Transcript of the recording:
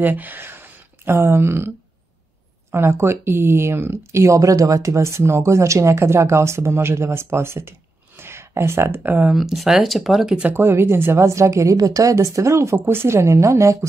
Onako i obradovati vas mnogo, znači neka draga osoba može da vas poseti. E sad, sledeća porukica koju vidim za vas, drage ribe, to je da ste vrlo fokusirani na neku